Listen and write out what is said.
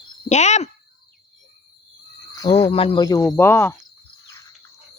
แย้ม โอ้ มันบ่อยู่บ่